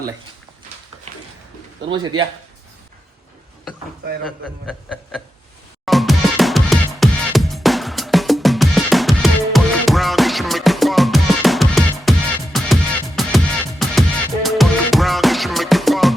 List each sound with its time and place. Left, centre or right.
1.9 s a man's voice: centre
4.3 s a sound: centre
5.8 s music: centre